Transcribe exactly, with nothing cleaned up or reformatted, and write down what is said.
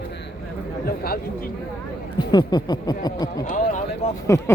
เราขาวจริงๆเอาเอาเลยบ่